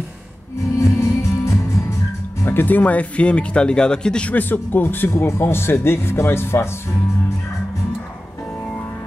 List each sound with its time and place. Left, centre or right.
0.7 s music: left
2.4 s speech: left